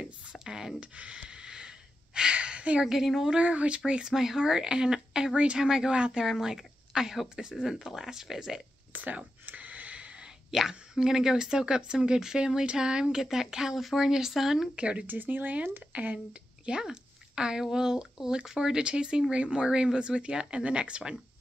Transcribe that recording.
And they are getting older, which breaks my heart. And every time I go out there, I'm like, I hope this isn't the last visit. So yeah, I'm gonna go soak up some good family time, get that California sun, go to Disneyland, and yeah, I will look forward to chasing more rainbows with you in the next one.